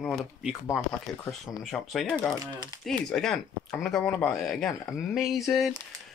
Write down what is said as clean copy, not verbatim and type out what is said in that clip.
You could buy a packet of crisps from the shop. So yeah, guys, these, again, I'm going to go on about it again. Amazing.